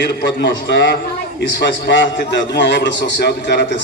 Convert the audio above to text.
Pode mostrar, isso faz parte de uma obra social de caráter.